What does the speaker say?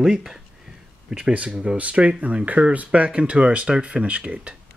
Leap, which basically goes straight and then curves back into our start-finish gate.